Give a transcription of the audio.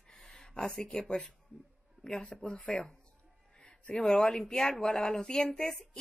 Así que pues ya se puso feo. Así que me lo voy a limpiar, voy a lavar los dientes.